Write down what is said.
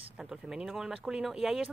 tanto el femenino como el masculino, y ahí es